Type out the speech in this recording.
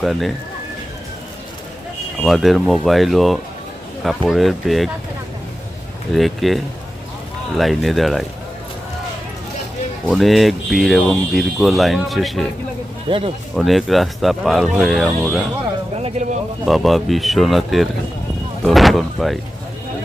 দোকানে আমাদের মোবাইল ও কাপড়ের ব্যাগ রেখে লাইনে দাঁড়াই। অনেক ভিড় এবং দীর্ঘ লাইন শেষে অনেক রাস্তা পার হয়ে আমরা বাবা বিশ্বনাথের দর্শন পাই।